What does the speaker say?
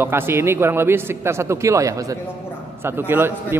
Lokasi ini kurang lebih sekitar 1 kilo ya, Pak Ustadz? 1 kilo.